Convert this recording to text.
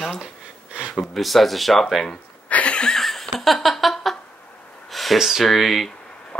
Besides the shopping, history,